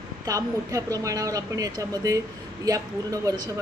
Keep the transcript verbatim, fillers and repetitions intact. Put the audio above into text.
काम मोठ्या प्रमाणावर आपण याच्यामध्ये या पूर्ण वर्षभरात.